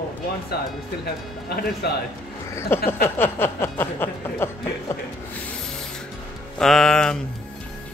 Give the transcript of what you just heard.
One side, we still have the other side.